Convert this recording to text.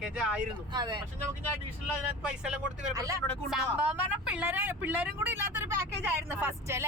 ആയിരുന്നു. പക്ഷെ നമുക്ക് ഇനി അഡീഷണൽ അതിനകത്ത് പൈസ എല്ലാം കൊടുത്ത് ഇവരെ അല്ല, കൊണ്ടുപോകാം. സംഭവം പറഞ്ഞ പിള്ളേരും കൂടി ഇല്ലാത്തൊരു പാക്കേജ് ആയിരുന്നു ഫസ്റ്റ് അല്ലേ?